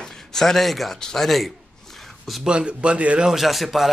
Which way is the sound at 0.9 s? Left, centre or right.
Centre.